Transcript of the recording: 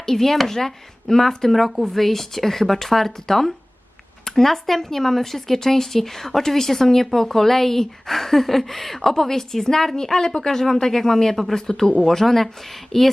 I wiem, że ma w tym roku wyjść chyba czwarty tom. Następnie mamy wszystkie części, oczywiście są nie po kolei, opowieści z Narnii, ale pokażę Wam tak, jak mam je po prostu tu ułożone. I jest